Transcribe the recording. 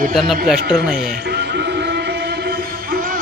विटांना plaster नाही आहे.